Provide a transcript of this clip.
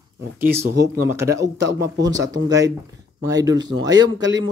Okay, so hope nga makadaog ta og mapuhon sa atong guide, mga idols, no. Ayaw mo kalimot.